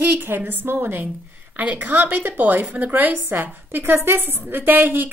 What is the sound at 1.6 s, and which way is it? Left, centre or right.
A woman's voice, right.